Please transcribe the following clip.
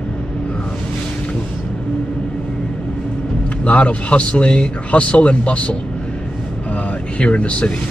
A lot of hustle and bustle here in the city.